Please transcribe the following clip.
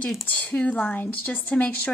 Do two lines just to make sure.